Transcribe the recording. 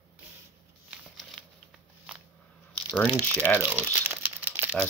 Burning Shadows. Last